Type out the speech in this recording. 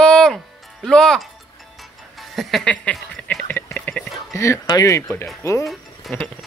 일로 와. 아유, 이뻐라고.